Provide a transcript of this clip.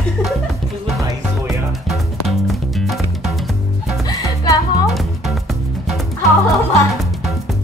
不是海水啊。然后好喝吗？